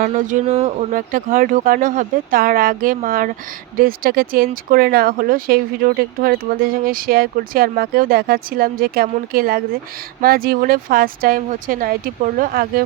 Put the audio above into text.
পরানোর জন্য অন্য একটা ঘর ঢোকানো হবে, তার আগে মার ড্রেসটাকে চেঞ্জ করে নেওয়া হলো। সেই ভিডিওটা একটুখানি তোমাদের সঙ্গে শেয়ার করছি। আর মাকেও দেখাচ্ছিলাম যে কেমন কে লাগছে। মা জীবনে ফার্স্ট টাইম হচ্ছে নাইটি পরলো, আগে।